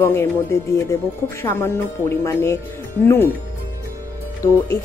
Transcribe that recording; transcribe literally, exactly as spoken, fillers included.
এবং এর মধ্যে দিয়ে দেব খুব সামান্য পরিমাণে নুন। তো।